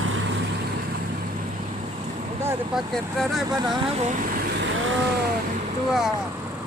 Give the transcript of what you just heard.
เราได้แต่ปลาเก็ดเราได้ปลาหนังครับผม เออหนึ่งตัว